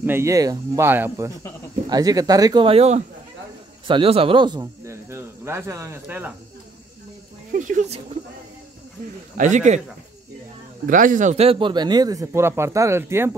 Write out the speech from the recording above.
Me llega, vaya pues. Ahí sí que está rico, Bayoba. Salió sabroso. Delicioso. Gracias, doña Estela. Así que gracias a ustedes por venir, dice, por apartar el tiempo.